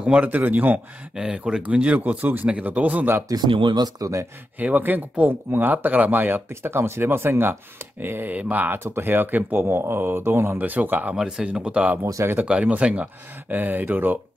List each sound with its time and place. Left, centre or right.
0.0 s a man's voice: right
0.4 s speech: right
1.1 s speech: centre
1.6 s speech: right
4.0 s speech: right
4.6 s speech: right
6.5 s speech: right
10.6 s speech: right
11.1 s speech: centre
12.0 s speech: right
12.4 s speech: right